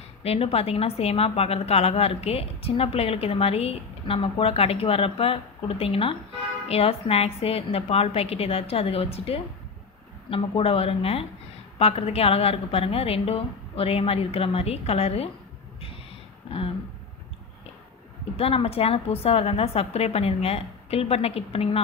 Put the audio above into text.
ரெண்டும் பார்த்தீங்கன்னா சேமாக பார்க்குறதுக்கு அழகாக இருக்குது. சின்ன பிள்ளைகளுக்கு இது மாதிரி நம்ம கூட கடைக்கு வர்றப்ப கொடுத்தீங்கன்னா ஏதாவது ஸ்நாக்ஸு, இந்த பால் பேக்கெட் ஏதாச்சும் அதுக்கு வச்சுட்டு நம்ம கூட வருங்க. பார்க்குறதுக்கே அழகாக இருக்குது பாருங்கள். ரெண்டும் ஒரே மாதிரி இருக்கிற மாதிரி கலரு. இப்போ தான் நம்ம சேனல் புதுசாக வரதா இருந்தால் சப்ஸ்கிரைப் பண்ணிடுங்க. கில் பட்டனை கிளிக் பண்ணிங்கன்னா.